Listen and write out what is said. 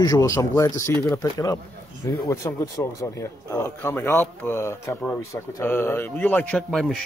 Usual, so I'm glad to see you're going to pick it up. What's some good songs on here? Coming up, Temporary Secretary. Right? You like Check My Machine?